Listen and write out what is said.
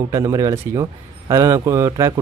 Out அந்த மாதிரி வேலை செய்யும். அதெல்லாம் நான் ட்ராக்.